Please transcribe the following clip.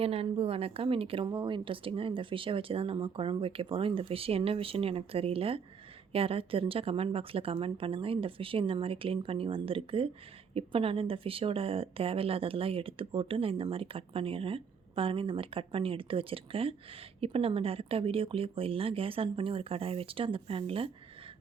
என் அன்பு வணக்கம். இன்றைக்கி ரொம்பவும் இன்ட்ரெஸ்டிங்காக இந்த ஃபிஷ்ஷை வச்சு தான் நம்ம குழம்பு வைக்க போகிறோம். இந்த ஃபிஷ் என்ன ஃபிஷ்ஷுன்னு எனக்கு தெரியல. யாராவது தெரிஞ்சால் கமெண்ட் பாக்ஸில் கமெண்ட் பண்ணுங்கள். இந்த ஃபிஷ் இந்த மாதிரி க்ளீன் பண்ணி வந்திருக்கு. இப்போ நான் இந்த ஃபிஷ்ஷோட தேவையில்லாததெல்லாம் எடுத்து போட்டு நான் இந்த மாதிரி கட் பண்ணிடுறேன். பாருங்கள், இந்த மாதிரி கட் பண்ணி எடுத்து வச்சுருக்கேன். இப்போ நம்ம டேரெக்டாக வீடியோக்குள்ளேயே போயிடலாம். கேஸ் ஆன் பண்ணி ஒரு கடாய் வச்சுட்டு அந்த பேனில்